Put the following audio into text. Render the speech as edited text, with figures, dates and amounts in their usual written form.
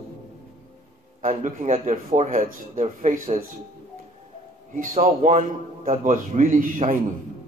And looking at their foreheads, their faces, he saw one that was really shiny.